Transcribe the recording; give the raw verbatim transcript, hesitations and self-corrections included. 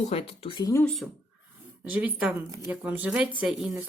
Слухайте ту фігню всю. Живіть там, як вам живеться, і не.